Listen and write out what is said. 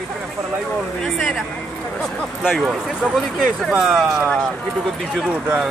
Fare l'aiuolo. Buonasera. L'aiuolo. Dopodiché si fa quello che dici tu, da.